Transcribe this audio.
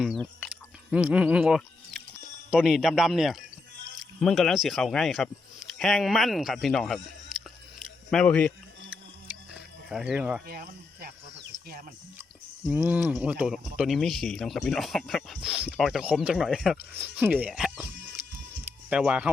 โอ้ ตัวนี้ดำๆ เนี่ย มันกำลังสิเข้าไงครับ แฮงมันครับพี่น้องครับ แม่นบ่พี่ เห็นบ่ แก่มันแซ่บกว่าตัวแก่มัน โอ้ ตัวนี้มีขี้นำครับพี่น้อง ออกจากขมจักหน่อย แย่ แต่ว่าเฮา